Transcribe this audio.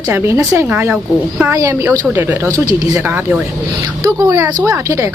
ကြံပေး25ယောက်ကိုငှားရမ်းပြီးအုပ်ချုပ်တဲ့အတွက်ဒေါ်စုကြည်ဒီစကားပြောတယ်။သူကိုယ်တိုင်အစိုးရဖြစ်တဲ့